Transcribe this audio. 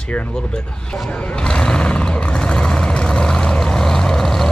Here in a little bit.